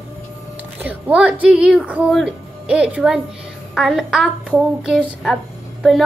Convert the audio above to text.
What do you call it when an apple gives a banana?